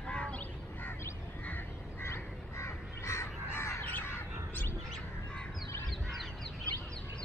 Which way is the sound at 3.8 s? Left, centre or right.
Left.